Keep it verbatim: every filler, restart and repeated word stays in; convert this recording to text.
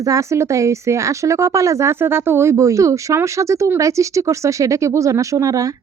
যা ছিল তাই হইছে। আসলে কপালে যা আছে তা তো হইবই। তো সমস্যা যে তোমরাই সৃষ্টি করছো সেটা কি বুঝো না সোনারা?